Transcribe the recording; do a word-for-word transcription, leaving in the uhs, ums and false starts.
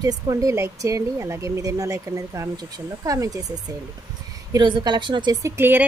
చేసుకోండి, లైక్ చేయండి. అలాగే మీది ఎన్నో లైక్ అనేది కామెంట్ సెక్షన్లో కామెంట్ చేసేసేయండి. ఈరోజు కలెక్షన్ వచ్చేసి క్లియర్.